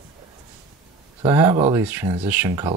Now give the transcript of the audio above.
So I have all these transition colors.